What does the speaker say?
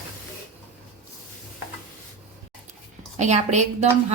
અહીંયા આપણે એકદમ.